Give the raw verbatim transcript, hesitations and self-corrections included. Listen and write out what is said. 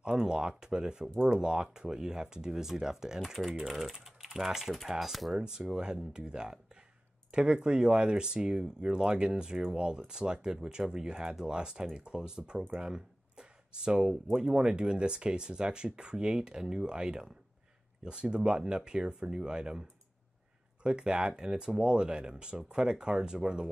unlocked, but if it were locked, what you'd have to do is you'd have to enter your master password. So go ahead and do that. Typically, you'll either see your logins or your wallet selected, whichever you had the last time you closed the program. So what you want to do in this case is actually create a new item. You'll see the button up here for new item. Click that, and it's a wallet item. So credit cards are one of the